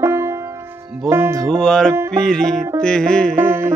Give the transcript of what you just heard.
বন্ধু আর পিরিতে।